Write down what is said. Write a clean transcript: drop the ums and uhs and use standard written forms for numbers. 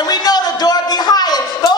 We know that Dorothy Hyatt, those